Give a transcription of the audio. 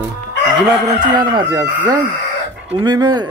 21 yanvar deyapsiz, a? Umumiy.